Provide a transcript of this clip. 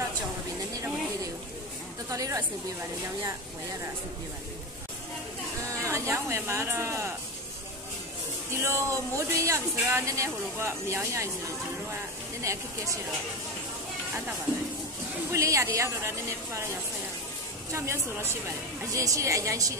ကြော်ပြီ နည်းနည်းတော့မပြေသေးဘူး။တော်တော်လေးတော့အဆင်ပြေပါတယ်။ရောင်းရဝယ်ရတာအဆင်ပြေပါတယ်။အရောင်းဝယ်မှာတော့ဒီလိုမိုးတွင်းရောက်ပြီဆိုတော့နည်းနည်းဟိုလိုပေါ့မရောင်းရရင်ဆိုတော့ကျွန်တော်တို့ကနည်းနည်းအခက်အခဲရှိတော့အဲ့တော့ပါပဲ။ပွင့်လင်းရာသီရောက်တော့နည်းနည်းပါတော့ရောင်းဆက်ရ။ကျောက်မျိုးစုံတော့ရှိပါတယ်။အရင်ရှိတယ်အရင်ရှိ။